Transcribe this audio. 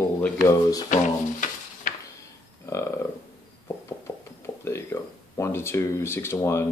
That goes from, there you go, 1 to 2, 6 to 1,